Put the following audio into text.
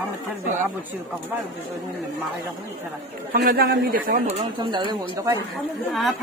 Pangna anga mi deksako molong cham dal·e moldokai.